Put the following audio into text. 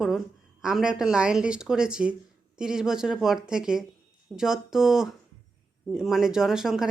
করুন, আমরা একটা লাইন লিস্ট করেছি 30 বছরের পর থেকে যত মানে জনসংখ্যার।